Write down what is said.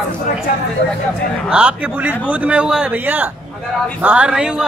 आपके police booth में हुआ है भैया, बाहर नहीं हुआ।